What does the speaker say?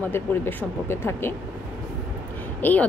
আমাদের পরিবেশ সম্পর্কে থাকে। এই।